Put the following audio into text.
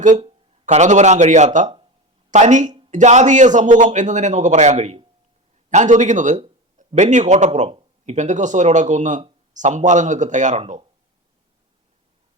കടന്നു വരാൻ കഴിയാത്ത തനി ജാതീയ സമൂഹം എന്ന് തന്നെ നമുക്ക് പറയാൻ കഴിയും. ഞാൻ ചോദിക്കുന്നത്, ബെന്നി കോട്ടപ്പുറം ഈ പെന്തക്കോസ്തുകാരോടൊക്കെ ഒന്ന് സംവാദങ്ങൾക്ക് തയ്യാറുണ്ടോ?